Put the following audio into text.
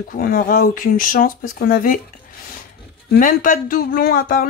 Du coup, on n'aura aucune chance parce qu'on avait même pas de doublon à part.